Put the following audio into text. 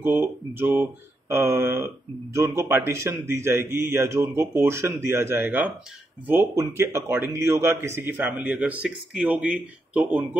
जो उनको पार्टीशन दी जाएगी या जो उनको पोर्शन दिया जाएगा वो उनके अकॉर्डिंगली होगा। किसी की फैमिली अगर 6 की होगी तो उनको